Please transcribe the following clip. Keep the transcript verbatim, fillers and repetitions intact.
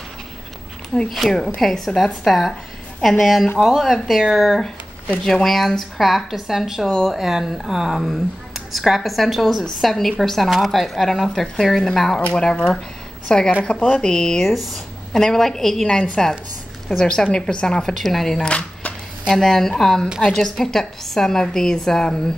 Really cute. Okay, so that's that. And then all of their, the Joann's Craft Essential and um, Scrap Essentials is seventy percent off. I, I don't know if they're clearing them out or whatever. So I got a couple of these, and they were like eighty-nine cents because they're seventy percent off of two ninety-nine. And then um, I just picked up some of these um,